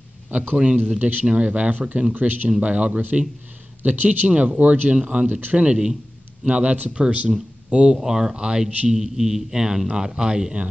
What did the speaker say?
According to the Dictionary of African Christian Biography, the teaching of Origen on the Trinity, now that's a person, Origen, not I-N.